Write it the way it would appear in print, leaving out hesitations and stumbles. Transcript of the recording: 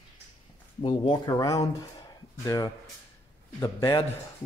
We'll walk around the bed.